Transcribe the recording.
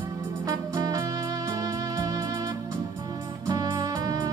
(no speech)